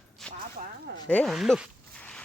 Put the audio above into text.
ఏ ఉండు.